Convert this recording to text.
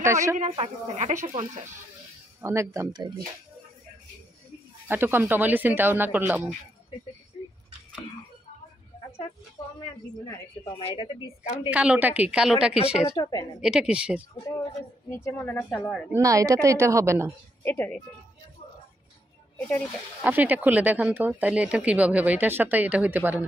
Original Pakistani 2850। অনেক দাম তাইলে। একটু কম টমাইলে চিন্তা না করলাম। আচ্ছা কমে আর দিব না, একটু কমায়, এটাতে ডিসকাউন্ট। কালোটা কি? কালোটা কিসের? এটা কিসের? এটা নিচে মনে না সালোয়ার। না, এটা তো এটার হবে না। এটারই। আপনি এটা খুলে দেখান তো, তাইলে এটা কিভাবে হবে? এটার সাথে এটা হইতে পারে না।